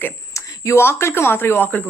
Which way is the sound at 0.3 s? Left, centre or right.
Left.